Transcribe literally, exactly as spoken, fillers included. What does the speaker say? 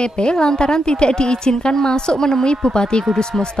P lantaran tidak diizinkan masuk menemui Bupati Kudus Mustofa.